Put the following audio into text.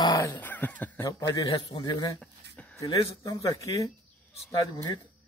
Aí o pai dele respondeu, né? Beleza? Estamos aqui, cidade bonita.